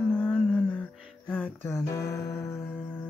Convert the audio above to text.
Na na na na.